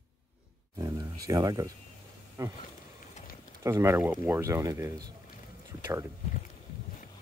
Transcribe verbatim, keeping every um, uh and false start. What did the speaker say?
And uh, see how that goes. Oh. Doesn't matter what war zone it is. It's retarded.